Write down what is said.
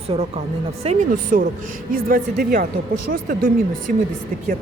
40, не на все мінус 40, і з 29 по 6 до мінус 75.